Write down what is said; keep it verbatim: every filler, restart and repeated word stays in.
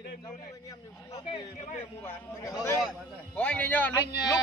Có anh đấy nhá. Lúc, lúc.